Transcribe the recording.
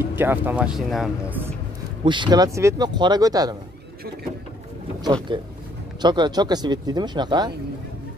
Ikki avtomashinamiz. Bu shokolad цвет mi, qoraga o'tadimi? Cho'ka. Cho'ka. Cho'ka, cho'ka цвет deydimi shunaqa?